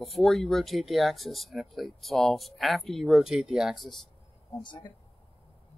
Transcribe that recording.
Before you rotate the axis, and it solves after you rotate the axis. One second.